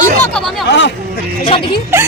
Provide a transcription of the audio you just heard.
আমিও খাবো, আমিও খাবো। সব দেখি।